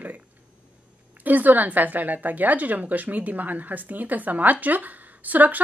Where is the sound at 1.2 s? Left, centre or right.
Right.